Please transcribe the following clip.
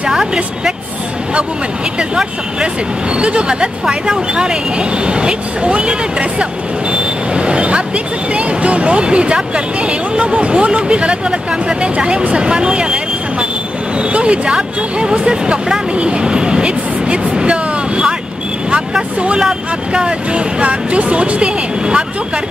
Hijab respects a woman, it does not suppress it. तो जो गलत फ़ायदा उठा रहे हैं, it's only the dress up. आप देख सकते हैं जो लोग हिजाब करते हैं वो लोग भी गलत गलत काम करते हैं, चाहे मुसलमान हो या गैर मुसलमान हो। तो हिजाब जो है वो सिर्फ कपड़ा नहीं है, it's the heart, आपका सोल, आपका जो सोचते हैं, आप जो करते।